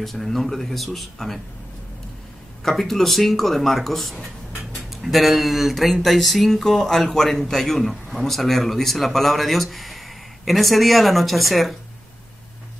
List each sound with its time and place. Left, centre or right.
0.0 s speech: centre
2.6 s speech: centre